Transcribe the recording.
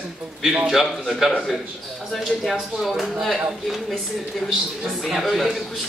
Bir ülke hakkında karar verilmez. Az önce diaspora oyununa gelinmesin demiştiniz. Öyle bir kuş.